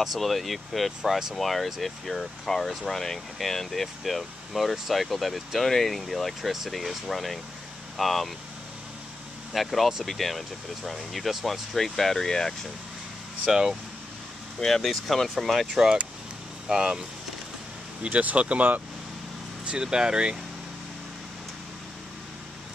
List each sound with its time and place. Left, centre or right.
0.0 s speech: centre
9.5 s speech: centre
13.5 s speech: centre
14.8 s speech: centre
15.8 s speech: centre
18.0 s speech: right
19.8 s speech: centre